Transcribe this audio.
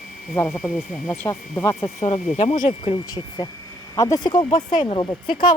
Зараз я подивлюсь на час 20:49, а може, й включиться. А до сікох басейн робить. Цікаво.